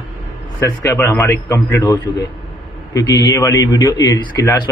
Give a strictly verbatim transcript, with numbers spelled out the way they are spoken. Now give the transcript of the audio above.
Subscriber हमारे complete हो चुके हैं, क्योंकि ये वाली वीडियो इसकी लास्ट।